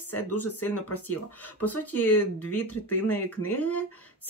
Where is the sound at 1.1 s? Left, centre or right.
Left.